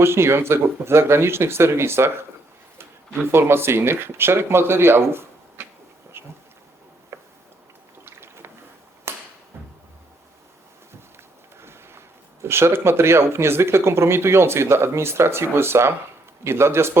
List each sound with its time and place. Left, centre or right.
0.0 s speech: right
6.2 s boat: right
7.1 s a sound: right
8.0 s boat: right
9.1 s a sound: right
11.6 s speech: right